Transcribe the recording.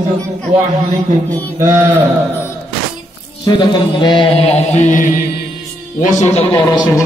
Wa ahlikum nar. Sadaqallahul azim wa sadaqa.